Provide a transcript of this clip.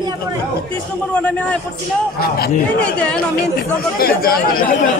30 নম্বর word আমি আয় পড়ছি না, এই দেন আমি।